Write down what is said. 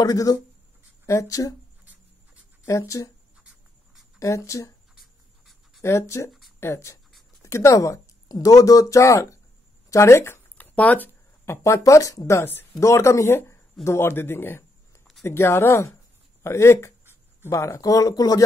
और भी दे दो, H H H H H. कितना हुआ? 2 2 4, 4 1 5, और 5 5 10, 2 और कमी है, 2 और दे देंगे, 11 और 1 12, कुल हो गया।